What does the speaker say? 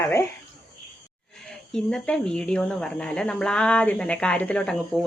ഇന്നത്തെ വീഡിയോ എന്ന് പറഞ്ഞാൽ നമ്മൾ ആദ്യം തന്നെ കാര്യത്തിലോട്ട് അങ്ങ്.